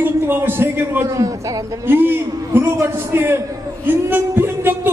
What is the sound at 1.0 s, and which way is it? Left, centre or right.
Speech, right.